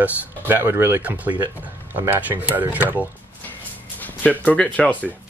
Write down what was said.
That would really complete it. A matching feather treble. Chip, go get Chelsea.